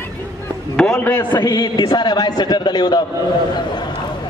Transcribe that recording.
Ball रे सही दिशा रे बाय सेटर दले उदा।